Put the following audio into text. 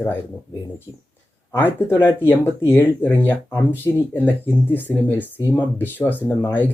ആയിരുന്നു വേണുജി. 1987 ഇറങ്ങിയ അംശിനി എന്ന ഹിന്ദി സിനിമയിൽ സീമ ബിശ്വാസിന്റെ നായിക.